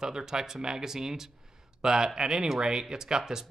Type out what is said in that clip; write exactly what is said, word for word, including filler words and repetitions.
other types of magazines. But at any rate, it's got this